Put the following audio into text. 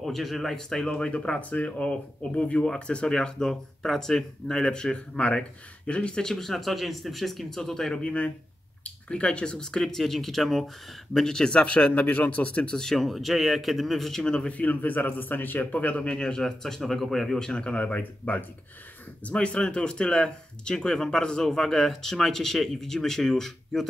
Odzieży lifestyle'owej do pracy, o obuwiu, akcesoriach do pracy najlepszych marek. Jeżeli chcecie być na co dzień z tym wszystkim, co tutaj robimy, klikajcie subskrypcję, dzięki czemu będziecie zawsze na bieżąco z tym, co się dzieje. Kiedy my wrzucimy nowy film, wy zaraz dostaniecie powiadomienie, że coś nowego pojawiło się na kanale Baltic. Z mojej strony to już tyle. Dziękuję Wam bardzo za uwagę. Trzymajcie się i widzimy się już jutro.